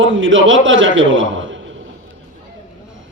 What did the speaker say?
নীরবতা যাকে বলা হয়।